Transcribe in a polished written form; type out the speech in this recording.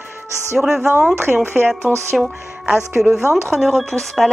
Sur le ventre et on fait attention à ce que le ventre ne repousse pas.